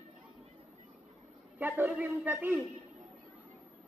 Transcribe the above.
चतुर्विंशति।